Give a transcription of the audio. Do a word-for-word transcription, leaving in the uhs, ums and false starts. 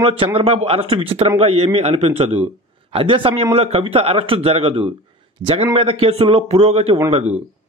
Chandrababu arrest విచిత్రంగా ఏమీ అనిపించదు. అదే సమయంలో కవిత అరెస్టు జరగదు. జగన్ మీద కేసుల్లో పురోగతి ఉండదు.